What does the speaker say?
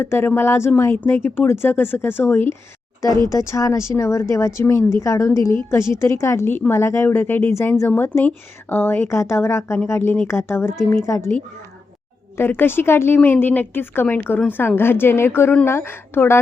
तर मला अजून माहीत नाही की पुढचं कसं कसं होईल. तर इथं छान अशी नवरदेवाची मेहंदी काढून दिली, कशी तरी काढली. मला काय एवढं काही डिझाईन जमत नाही. एका हातावर आकाने काढली आणि एका हातावरती मी काढली. तर कशी काढली मेहंदी नक्कीच कमेंट करून सांगा, जेणेकरून ना थोडा.